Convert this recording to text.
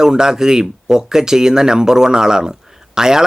ഉണ്ടാക്കുകയും ഒക്കെ ചെയ്യുന്ന നമ്പർ 1 ആളാണ്. അയാളെ.